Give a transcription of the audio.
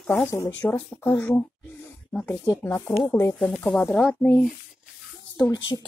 Показывала, еще раз покажу. Смотрите, это на круглые, это на квадратные стульчики.